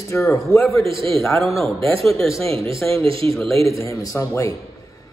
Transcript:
Or whoever this is. I don't know. That's what they're saying. They're saying that she's related to him in some way.